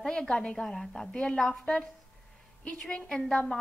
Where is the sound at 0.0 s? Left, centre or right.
Centre.